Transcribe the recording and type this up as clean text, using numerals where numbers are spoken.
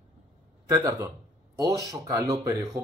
Τέταρτον, όσο καλό περιεχόμενο.